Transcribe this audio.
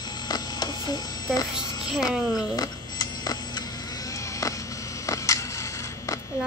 They're scaring me. And